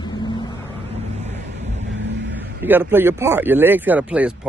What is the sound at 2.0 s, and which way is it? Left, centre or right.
Vehicle, right.